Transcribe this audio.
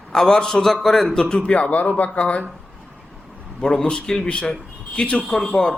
আবার সোজা করেন তো টুপি আবারও বাঁকা হয়। বড় মুশকিল বিষয়। কিছুক্ষণ পর।